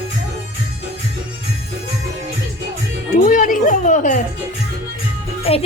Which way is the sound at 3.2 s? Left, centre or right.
Left.